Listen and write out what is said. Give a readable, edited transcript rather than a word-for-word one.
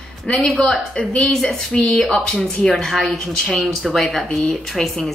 And then you've got these three options here on how you can change the way that the tracing is.